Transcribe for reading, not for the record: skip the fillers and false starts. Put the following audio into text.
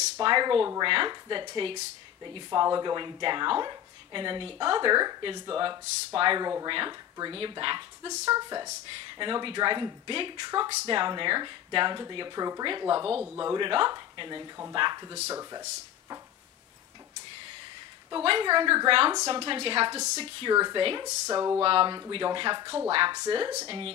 Spiral ramp that you follow going down, and then the other is the spiral ramp bringing you back to the surface. And they'll be driving big trucks down there, down to the appropriate level, load it up, and then come back to the surface. But when you're underground, sometimes you have to secure things so we don't have collapses, and